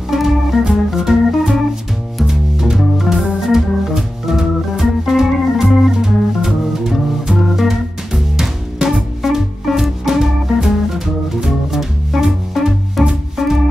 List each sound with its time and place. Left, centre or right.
0.1 s organ: centre
2.6 s organ: centre
5.9 s music: centre
9.2 s music: centre